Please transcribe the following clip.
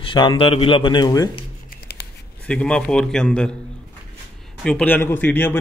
शानदार विला बने हुए सिग्मा 4 के अंदर। ये ऊपर जाने को सीढ़ियाँ।